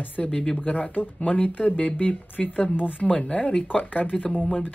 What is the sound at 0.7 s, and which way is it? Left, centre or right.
Speech, left.